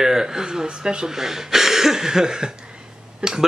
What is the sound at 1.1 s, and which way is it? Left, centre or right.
Speech, centre.